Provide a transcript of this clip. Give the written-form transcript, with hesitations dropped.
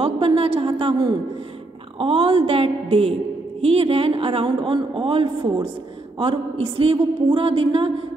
बनना चाहता हूँ। All that day he ran around on all fours, और इसलिए वो पूरा दिन ना।